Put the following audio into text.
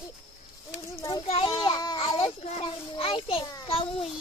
Rukaiya, alo, I say, come.